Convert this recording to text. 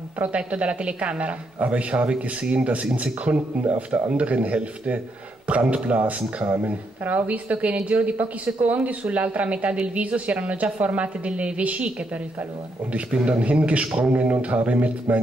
Protetto dalla telecamera. Aber ich habe gesehen, dass in Sekunden auf der anderen Hälfte Brandblasen kamen. Però ho visto che nel giro di pochi secondi sull'altra metà del viso si erano già formate delle vesciche per il calore. Und ich bin dann hingesprungen und habe mit meinen